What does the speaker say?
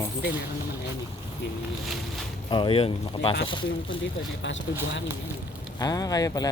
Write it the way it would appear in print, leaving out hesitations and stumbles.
Hindi, meron naman ayan eh. Oh, yun, makapasok. Naipasok ko yung kun dito, naipasok ko yung buhangin. Ayan eh. Ah, kaya pala.